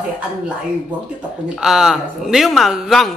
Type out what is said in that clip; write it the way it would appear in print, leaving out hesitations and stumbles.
Thì anh lại vẫn tiếp tục. Nếu mà gần.